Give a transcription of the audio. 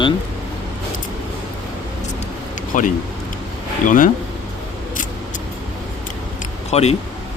커리. 이거는 커리.